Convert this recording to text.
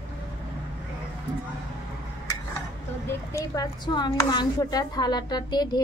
তো দেখতেই পাচ্ছ আমি মাংসটা থালাটাতে।